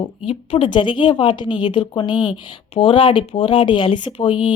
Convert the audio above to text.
ఇప్పుడు జరిగే వాటిని ఎదుర్కొని పోరాడి పోరాడి అలసిపోయి.